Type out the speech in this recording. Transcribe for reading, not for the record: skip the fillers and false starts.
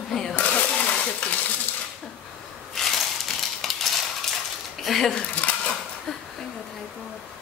係啊，有出邊。冰又太多。